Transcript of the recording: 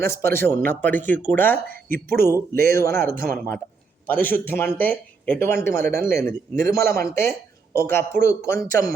స్పర్శ ఉన్నప్పటికీ కూడా ఇప్పుడు లేదు అని అర్థం అన్నమాట. పరిశుద్ధం అంటే ఎటువంటి మలినం లేనిది. నిర్మలం అంటే ఒకప్పుడు కొంచెం.